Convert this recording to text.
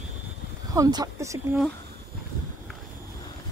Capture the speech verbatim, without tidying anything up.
Contact the signal.